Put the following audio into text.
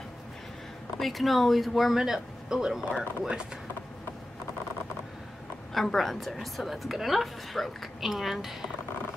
We can always warm it up a little more with our bronzer, so that's good enough. Broke, and